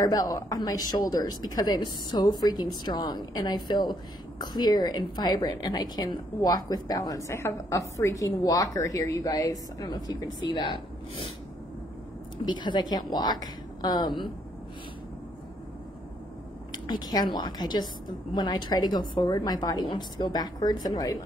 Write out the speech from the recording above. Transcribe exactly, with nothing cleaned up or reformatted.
Barbell on my shoulders because I'm so freaking strong and I feel clear and vibrant and I can walk with balance. I have a freaking walker here, you guys. I don't know if you can see that, because I can't walk. Um, I can walk. I just, when I try to go forward, my body wants to go backwards, and I,